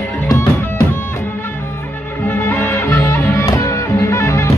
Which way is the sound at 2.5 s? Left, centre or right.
Left.